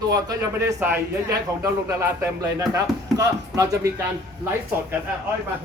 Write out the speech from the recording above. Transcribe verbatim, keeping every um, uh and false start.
ตัวก็ยังไม่ได้ใส่เยอะแยะของดาวลงดาราเต็มเลยนะครับ ก็เราจะมีการไลฟ์สดกันอ่ะอ้อยมา